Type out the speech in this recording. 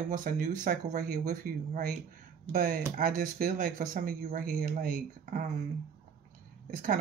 Wants a new cycle right here with you, right? But I just feel like for some of you right here, like, it's kind